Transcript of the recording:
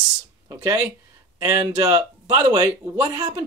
Okay? And by the way, what happened